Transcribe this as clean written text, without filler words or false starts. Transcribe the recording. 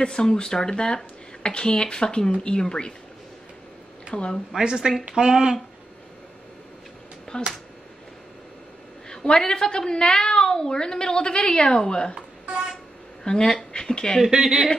That Sungwoo started that. I can't fucking even breathe. Hello? Why is this thing home? Pause. Why did it fuck up now? We're in the middle of the video. Okay.